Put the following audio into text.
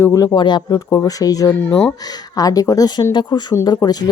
ওগুলো পরে আপলোড করবো সেই জন্য। আর ডেকোরেশনটা খুব সুন্দর করেছিল।